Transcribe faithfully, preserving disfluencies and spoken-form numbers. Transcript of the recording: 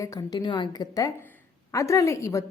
Continue ಆಗುತ್ತೆ. ಅದರಲ್ಲಿ ಇವತ್ತು.